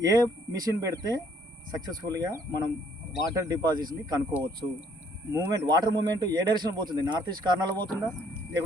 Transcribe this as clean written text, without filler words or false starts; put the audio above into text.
ఏ machine పెడితే సక్సెస్ఫుల్గా మనం వాటర్ డిపాజిట్స్ని కనుక్కోవచ్చు, వాటర్ మూమెంట్ ఏ డైరెక్షన్ పోతుంది, నార్త్ ఈస్ట్ కార్నర్లో పోతుందా? లేకుంటే.